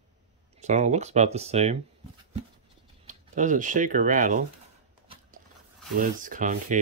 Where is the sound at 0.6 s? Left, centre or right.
Right.